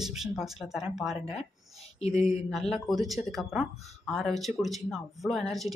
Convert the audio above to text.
Description பாக்ஸில் தரேன், பாருங்கள். இது நல்லா கொதிச்சதுக்கப்புறம் ஆற வச்சு குடிச்சிங்கன்னா அவ்வளோ எனர்ஜெட்டிக்.